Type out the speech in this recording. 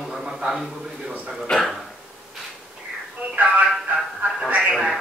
घरमा तालिमको पनि व्यवस्था गर्नु होला। हुन्छ, हस्, धन्यवाद।